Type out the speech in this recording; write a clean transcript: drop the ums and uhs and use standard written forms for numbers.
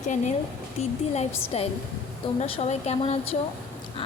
Channel Tiddi lifestyle. তোমরা সবাই কেমন আছো?